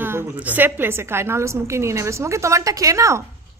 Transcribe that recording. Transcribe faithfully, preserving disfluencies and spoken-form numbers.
Safe প্লেসে খায়, নাহলে স্মোকি নিয়ে নেবে। স্মোকি, তোমারটা খেয়ে নাও।